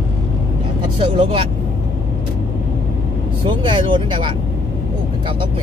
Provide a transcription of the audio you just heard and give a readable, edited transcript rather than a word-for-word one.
Thật sự luôn các bạn. Xuống ghê luôn đó nha các bạn. Cái cao tốc.